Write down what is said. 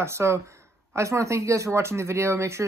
So I just want to thank you guys for watching the video. Make sure